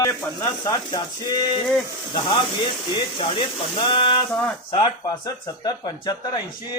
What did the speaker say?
50, 60, 400, 10, 20, 30, 40, 50, 60, 65, 70, 75, 80.